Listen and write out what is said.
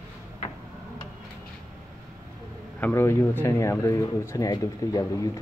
हाम्रो यो छ नि, हाम्रो यो छ नि आइडब्ल्यू, हाम्रो युट्युब।